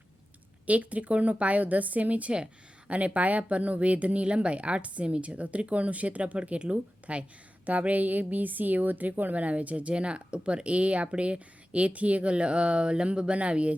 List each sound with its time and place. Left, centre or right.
0.7 s speech: right
2.3 s speech: right